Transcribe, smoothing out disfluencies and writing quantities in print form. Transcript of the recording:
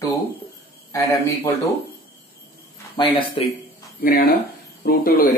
2 and m equal to -3. ഇങ്ങനെയാണ് റൂട്ടുകൾ വരിക.